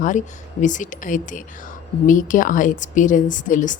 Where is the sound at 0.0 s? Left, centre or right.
Left.